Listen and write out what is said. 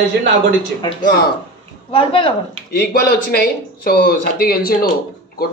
నాకు కూడా ఇచ్చిండు. ఈక్వల్ వచ్చినాయి. సో సతీ గెలిచిండు.